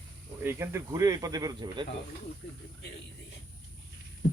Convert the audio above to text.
এইখান থেকে ঘুরে এই পথে বেরোতে হবে, তাই তো? বেরোই।